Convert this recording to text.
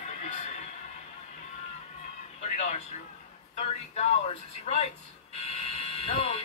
The PC. $30, Drew. $30. Is he right? No.